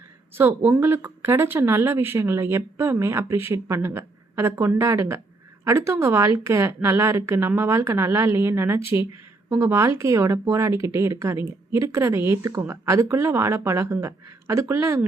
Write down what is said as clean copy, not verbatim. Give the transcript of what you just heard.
So உங்களுக்கு கிடைச்ச நல்ல விஷயங்களை எப்பவுமே அப்ரிஷியேட் பண்ணுங்க. அதை கொண்டாடுங்க. அடுத்தவங்க வாழ்க்கை நல்லா இருக்குது, நம்ம வாழ்க்கை நல்லா இல்லையேன்னு நினச்சி உங்கள் வாழ்க்கையோட போராடிக்கிட்டே இருக்காதீங்க. இருக்கிறத ஏற்றுக்கோங்க. அதுக்குள்ளே வாழ பழகுங்க. அதுக்குள்ளே.